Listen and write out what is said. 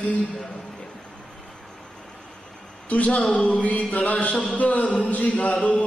तुझ्या ओवीतला शब्द रुंजी घालून.